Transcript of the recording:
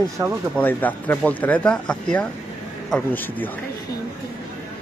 Pensado que podáis dar tres volteretas hacia algún sitio. Hay gente.